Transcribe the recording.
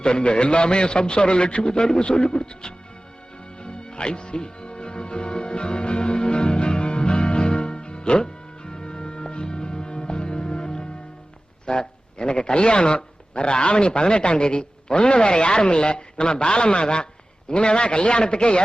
தனுங்க எல்லாமே என் சம்சார லட்சுமி தானுங்க சொல்லி கொடுத்துச்சு. I see. Good. Sir, எனக்கு கல்யாணம் வர்ற ஆவணி 18ஆம் தேதி. பொண்ணு வேற யாரும் இல்ல, நம்ம பாலம்மா தான். இனிமேதான் கல்யாணத்துக்கே.